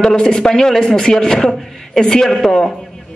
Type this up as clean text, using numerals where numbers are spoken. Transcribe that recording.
Los españoles, ¿no es cierto? Es cierto.